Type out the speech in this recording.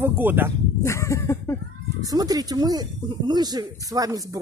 Года. Смотрите, мы же с вами.